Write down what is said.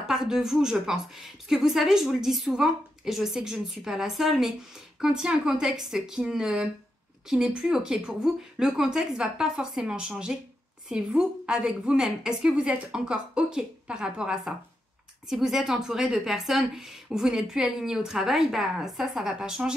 Part de vous, je pense. Parce que vous savez, je vous le dis souvent, et je sais que je ne suis pas la seule, mais quand il y a un contexte qui n'est plus OK pour vous, le contexte ne va pas forcément changer. C'est vous avec vous-même. Est-ce que vous êtes encore OK par rapport à ça? Si vous êtes entouré de personnes où vous n'êtes plus aligné au travail, bah ça va pas changer.